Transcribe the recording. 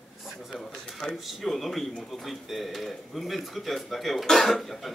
すみません、私、配布資料のみに基づいて、文面作ったやつだけをやったん。